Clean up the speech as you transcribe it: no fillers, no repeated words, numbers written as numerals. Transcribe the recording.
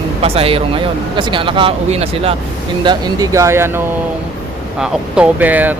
pasahero ngayon. Kasi nga naka-uwi na sila. Hindi gaya nung October.